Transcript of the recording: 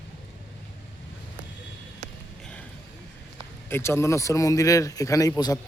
এই চন্দনেশ্বর মন্দিরের এখানেই প্রসাদ।